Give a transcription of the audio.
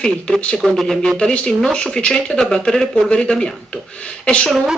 Filtri, secondo gli ambientalisti, non sufficienti ad abbattere le polveri d'amianto. È solo uno